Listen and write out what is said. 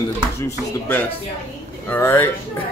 The juice is the best. All right.